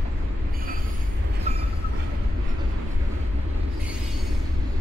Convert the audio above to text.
(no speech)